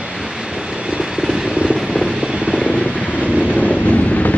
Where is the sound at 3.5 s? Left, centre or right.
Left.